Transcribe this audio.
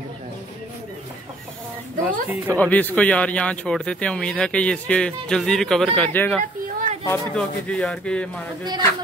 तो अभी इसको यार यहाँ छोड़ देते हैं, उम्मीद है कि ये इसके जल्दी रिकवर कर जाएगा। आप भी दुआ कीजिए यार कि ये हमारा जो।